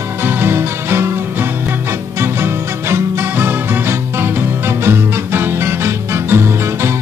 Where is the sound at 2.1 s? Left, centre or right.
Right.